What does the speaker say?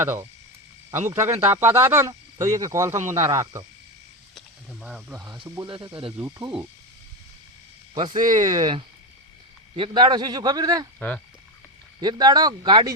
તો અમુક ઠાકરે તાપા હતો ને તો એ કે કોલ તો હું ના રાખતો. એટલે મારા આપણો હાસ બોલે છે કે જૂઠું? પછી એક દાડો શું શું ખબર છે? હા. એક દાડો ગાડી.